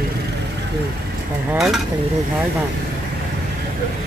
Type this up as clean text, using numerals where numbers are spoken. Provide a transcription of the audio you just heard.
ហើយទិញរួចហើយបាទ។